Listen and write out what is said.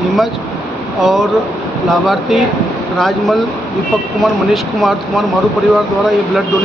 नीमच और लाभार्थी राजमल, दीपक कुमार, मनीष कुमार, कुमार मारू परिवार द्वारा ये ब्लड डोनेशन।